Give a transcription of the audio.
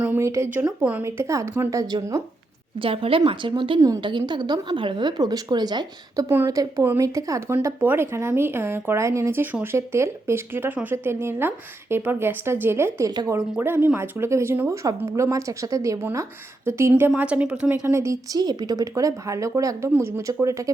15 মিনিটের জন্য, 15 মিনিট থেকে আধ ঘন্টার জন্য, যার ফলে মাছের মধ্যে নুনটা কিন্তু একদম ভালোভাবে প্রবেশ করে যায়। তো 15 মিনিট থেকে আধ ঘন্টা পর এখানে আমি কড়াই নিয়ে নিয়েছি সর্ষের তেল, বেশ কিছুটা সর্ষের তেল নিয়ে নিলাম। এরপর গ্যাসটা জেলে তেলটা গরম করে আমি মাছগুলোকে ভেজে নেবো। সবগুলো মাছ একসাথে দেবো না, তো 3টে মাছ আমি প্রথমে এখানে দিচ্ছি। এপিট ওপিট করে ভালো করে একদম মুচমুচে করে এটাকে।